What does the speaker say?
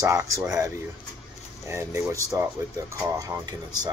Socks, what have you. And they would start with the car honking and